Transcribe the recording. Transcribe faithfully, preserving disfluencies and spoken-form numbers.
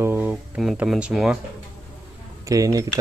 Teman-teman semua. Oke, ini kita.